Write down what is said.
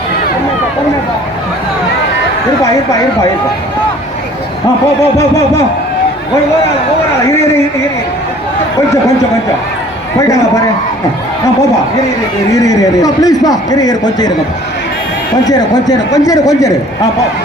இருப்பா இருப்பா இருப்பா இருப்பா. ஆ, போ போ போ போ போ. ஒரு ஒரு ஆள், ஒவ்வொரு ஆள். இரு இரு இரு இரு இரு. கொஞ்சம் கொஞ்சம் கொஞ்சம். போயிட்டாங்களா பாரு. ஆ, போப்பா. இரு இரு இரு இரு இரு இரு. ப்ளீஸ் பா. இரு இரு, கொஞ்சம் இருங்கப்பா. கொஞ்சம் இரு, கொஞ்சம் இரு, கொஞ்சம் இரு, கொஞ்சம் இரு. ஆ, போ.